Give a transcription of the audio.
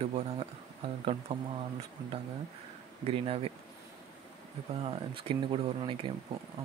போகிறாங்க. அதை கன்ஃபார்மாக அனௌன்ஸ் பண்ணிட்டாங்க க்ரீனாகவே. இப்போ ஸ்கின்னு கூட வரும்னு நினைக்கிறேன் இப்போது.